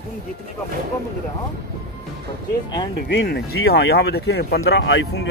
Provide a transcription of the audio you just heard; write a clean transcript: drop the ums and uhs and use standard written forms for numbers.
जीतने का मौका मिल रहा है, purchase and win. जी हाँ, यहाँ पे देखें 15 आईफोन।